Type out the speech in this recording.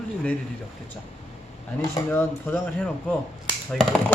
흘리내릴 일이 없겠죠. 아니시면 포장을 해놓고 저희.